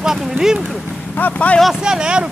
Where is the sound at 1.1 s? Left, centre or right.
Left.